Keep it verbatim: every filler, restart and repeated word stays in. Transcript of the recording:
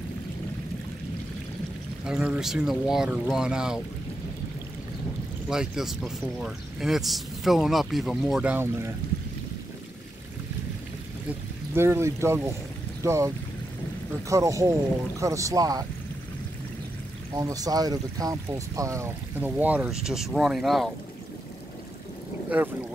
I've never seen the water run out like this before, and it's filling up even more down there. It literally dug, a, dug or cut a hole or cut a slot on the side of the compost pile, and the water's just running out everywhere.